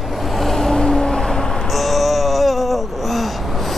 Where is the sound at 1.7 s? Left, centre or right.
Centre.